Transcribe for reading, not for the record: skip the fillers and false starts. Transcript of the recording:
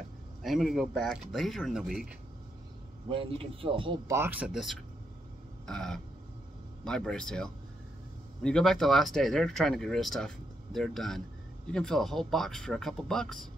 I am going to go back later in the week when you can fill a whole box at this library sale. When you go back the last day, they're trying to get rid of stuff. They're done. You can fill a whole box for a couple bucks.